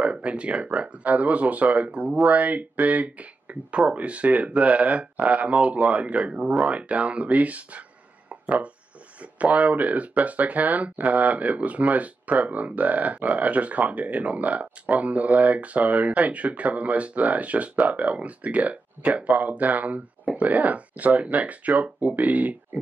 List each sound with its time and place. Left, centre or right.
0.0 s speech: right
8.3 s a sound: right
9.2 s speech: right